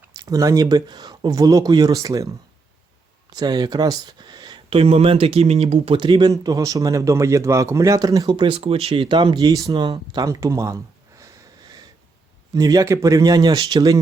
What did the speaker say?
Вона ніби обволокує рослину. Це якраз той момент, який мені був потрібен, того що в мене вдома є два акумуляторних оприскувачі, і там дійсно туман. Ні в яке порівняння щілинні.